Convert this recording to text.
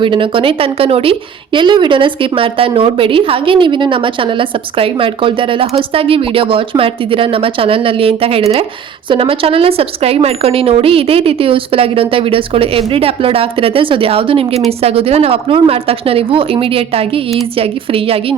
ವಿಡಿಯೋನ ಕೊನೆ ತನಕ ನೋಡಿ, ಎಲ್ಲೂ ವಿಡಿಯೋನ ಸ್ಕಿಪ್ ಮಾಡ್ತಾ ನೋಡಬೇಡಿ. ಹಾಗೆ ನೀವಿನ್ನು ನಮ್ಮ ಚಾನಲ್ ಸಬ್ಸ್ಕ್ರೈಬ್ ಮಾಡ್ಕೊಳ್ದಾರೆಲ್ಲ, ಹೊಸದಾಗಿ ವಿಡಿಯೋ ವಾಚ್ ಮಾಡ್ತಿದ್ದೀರಾ ನಮ್ಮ ಚಾನಲ್ನಲ್ಲಿ ಅಂತ ಹೇಳಿದ್ರೆ, ಸೊ ನಮ್ಮ ಚಾನಲ್ನ ಸಬ್ಸ್ಕ್ರೈಬ್ ಮಾಡ್ಕೊಂಡು ನೋಡಿ. ಇದೇ ರೀತಿ ಯೂಸ್ಫುಲ್ ಆಗಿರುವಂಥ ವಿಡಿಯೋಸ್ಗಳು every day upload ಆಗ್ತಿರುತ್ತೆ. ಸೊ ಅದು ಯಾವುದು ನಿಮಗೆ ಮಿಸ್ ಆಗೋದಿಲ್ಲ. ನಾವು ಅಪ್ಲೋಡ್ ಮಾಡಿದ ತಕ್ಷಣ ನೀವು ಇಮಿಡಿಯೇಟ್ ಆಗಿ, ಈಸಿಯಾಗಿ, ಫ್ರೀಯಾಗಿ.